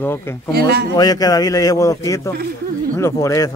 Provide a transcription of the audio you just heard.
Bodoque. Como, oye, que David le dije bodoquito, lo por eso.